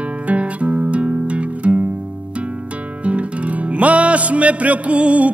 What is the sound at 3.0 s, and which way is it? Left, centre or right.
Music, right.